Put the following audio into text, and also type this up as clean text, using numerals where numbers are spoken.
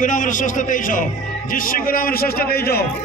ନାମରେ ସୁସ୍ଥ ହେଇଯାଅ। ଯୀଶୁଙ୍କ ନାମରେ ସୁସ୍ଥ ହେଇଯାଅ।